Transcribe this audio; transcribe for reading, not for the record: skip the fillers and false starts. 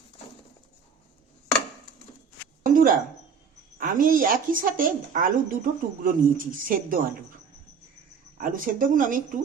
বন্ধুরা, আমি এই একই সাথে আলুর দুটো টুকরো নিয়েছি, সেদ্ধ আলুর। আলু সেদ্ধগুলো আমি একটু